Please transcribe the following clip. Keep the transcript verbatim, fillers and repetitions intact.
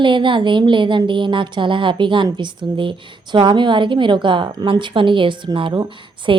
లేదా అదేం లేదండి, నాకు చాలా హ్యాపీగా అనిపిస్తుంది. స్వామివారికి మీరు ఒక మంచి పని చేస్తున్నారు.